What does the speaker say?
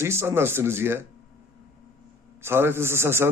İnsanlarsınız ya? Sadece sen.